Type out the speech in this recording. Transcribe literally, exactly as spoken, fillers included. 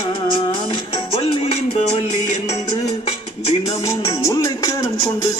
வள்ளி இன்ப வள்ளி என்று தினமும் முல்லைச்சரம் கொண்டு.